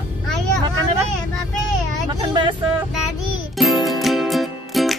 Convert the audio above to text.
Ayo, Makan apa? Papi, Makan bakso. Tadi.